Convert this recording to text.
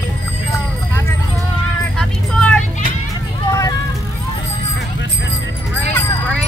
Happy 4th! Happy 4th! Happy 4th! Great, great.